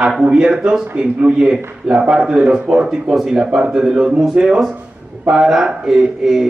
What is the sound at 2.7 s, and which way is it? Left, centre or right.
A man's voice, centre.